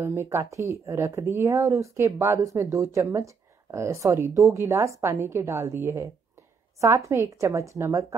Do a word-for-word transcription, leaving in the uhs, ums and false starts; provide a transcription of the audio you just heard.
में काथी रख दी है और उसके बाद उसमें दो चम्मच सॉरी दो गिलास पानी के डाल दिए हैं, साथ में एक चम्मच नमक का।